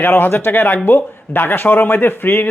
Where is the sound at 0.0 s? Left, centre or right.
Left.